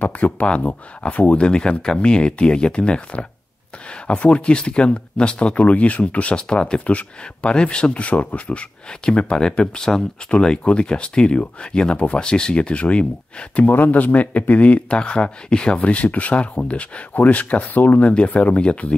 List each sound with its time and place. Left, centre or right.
0.0 s speech: left
1.5 s speech: centre
6.3 s speech: centre
13.7 s speech: left